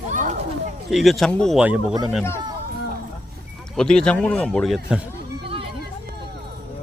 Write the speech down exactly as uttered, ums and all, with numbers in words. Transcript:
이거 잠그고 와, 여보. 그러면 어떻게 잠그는 건 모르겠다.